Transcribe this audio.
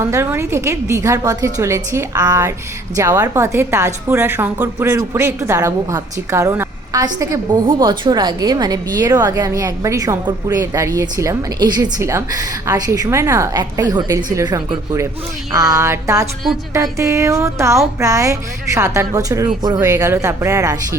মন্দারমণি থেকে দীঘার পথে চলেছি, আর যাওয়ার পথে তাজপুর আর শঙ্করপুরের উপরে একটু দাঁড়াবো ভাবছি, কারণ আজ থেকে বহু বছর আগে, মানে বিয়েরও আগে আমি একবারই শঙ্করপুরে দাঁড়িয়েছিলাম, মানে এসেছিলাম। আর সেই সময় না একটাই হোটেল ছিল শঙ্করপুরে। আর তাজপুরটাতেও তাও প্রায় 7-8 বছরের উপর হয়ে গেল, তারপরে আর আসি।